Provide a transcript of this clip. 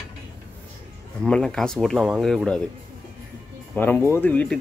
நம்மெல்லாம் காசு போட்டுலாம் வாங்கவே கூடாது. வரும்போது வீட்டுக்கு.